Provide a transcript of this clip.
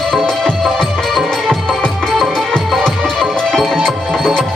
(no speech)